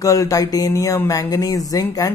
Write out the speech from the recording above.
Titanium, manganese, zinc and